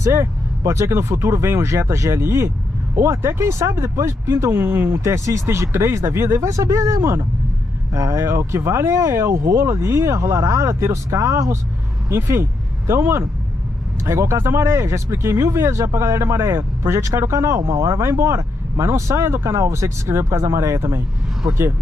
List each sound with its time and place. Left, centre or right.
0.0 s speech: right